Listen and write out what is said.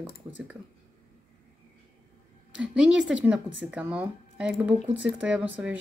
Kucyka. No i nie stać mi na kucyka, no. A jakby był kucyk, to ja bym sobie